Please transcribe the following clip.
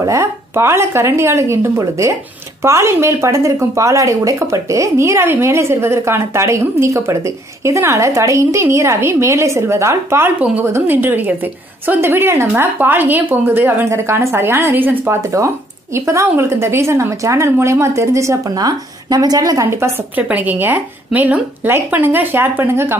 பாலை கரண்டியால் கிண்டும் பொழுது பாலின் மேல் படர்ந்திருக்கும் பாலாடை உடைக்கப்பட்டு நீராவி மேலே செல்வதற்கான தடையும் நீக்கப்படுது. இதனால தடையின்றி நீராவி மேலே செல்வதால் பால் பொங்குவதும் நின்று வருகிறது. ஸோ இந்த வீடியோல நம்ம பால் ஏன் பொங்குது அப்படிங்கிறதுக்கான சரியான ரீசன்ஸ் பார்த்துட்டோம். இப்பதான் உங்களுக்கு இந்த ரீசன் நம்ம சேனல் மூலயமா தெரிஞ்சிச்சு அப்படின்னா நம்ம சேனலை கண்டிப்பா சப்ஸ்கிரைப் பண்ணிக்கோங்க. மேலும் லைக் பண்ணுங்க, ஷேர் பண்ணுங்க.